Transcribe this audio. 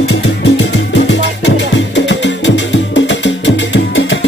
(no speech)